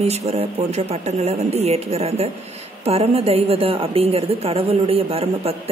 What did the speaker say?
பரமேஸ்வர போன்ற பட்டங்களை வந்து ஏற்றுக்கிறாங்க. பரம தெய்வதா அப்படிங்கிறது கடவுளுடைய பரம பக்தர்.